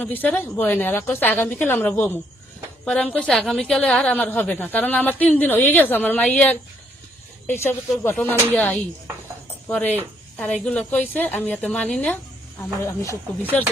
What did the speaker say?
বিচারে বয় না। এরা কইছে আগামীকাল আমরা বমু। পরে আমি কইছি আগামীকালে আর আমার হবে না, কারণ আমার 3 দিন হয়ে গেছে আমার মাইয়ার এইসব তো ঘটনা নিয়ে আই. পরে তারা এগুলো কইছে, আমি এত মানি না, আমি সব বিচার।